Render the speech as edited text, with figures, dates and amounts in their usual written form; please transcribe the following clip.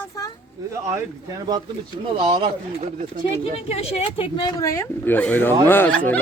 Hayır, dikeni battı mı çıkmaz, ağlarsın burada bir de sen. Çekilin köşeye, tekmeyi vurayım. Yok, öyle olmaz. Öyle.